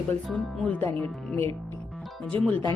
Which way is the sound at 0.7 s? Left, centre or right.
Left.